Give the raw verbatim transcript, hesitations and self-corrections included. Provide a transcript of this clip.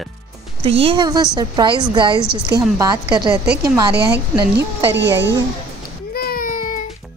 तो ये है वो सरप्राइज़ गाइस जिसकी हम बात कर रहे थे कि हमारे यहाँ एक नन्ही परी आई है।